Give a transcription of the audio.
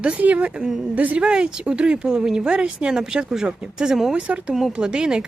Дозрівають у другій половині вересня, на початку жовтня. Це зимовий сорт, тому плоди.